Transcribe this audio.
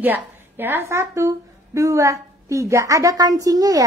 Ya, 1, 2, 3. Ada kancingnya ya.